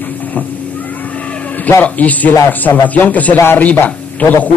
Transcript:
Claro, y si la salvación que se da arriba, todo